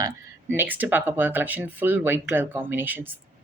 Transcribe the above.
Next பார்க்க போகிற collection full white colour combinations.